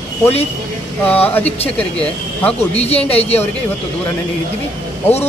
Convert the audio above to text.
Police ಅಧೀಕ್ಷಕರಿಗೆ ಹಾಗೂ DG and IG ಅವರಿಗೆ ಇವತ್ತು ದೂರನ್ನು ನೀಡಿದ್ದೀವಿ. ಅವರು.